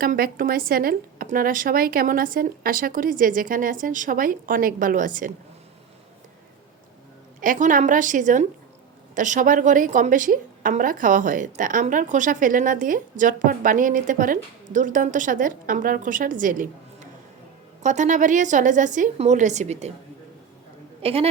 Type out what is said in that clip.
Welcome back to my channel. আপনারা সবাই কেমন আছেন? আশা করি যে যেখানে আছেন সবাই অনেক ভালো আছেন। এখন আমরা সিজন, তা সবার ঘরেই কম বেশি আমরা খাওয়া হয়। তা আমরার খোসা ফেলে না দিয়ে ঝটপট বানিয়ে নিতে পারেন দুর্দান্ত স্বাদের আমড়ার খোসার জেলি। কথা না বাড়িয়ে চলে যাচ্ছি মূল রেসিপিতে। এখানে।